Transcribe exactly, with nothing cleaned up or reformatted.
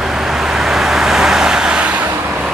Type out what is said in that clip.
(no speech)